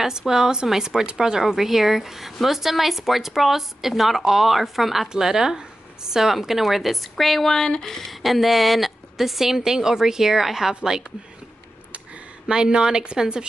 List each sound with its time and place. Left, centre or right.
0.0 s speech: centre
12.4 s a woman's voice: right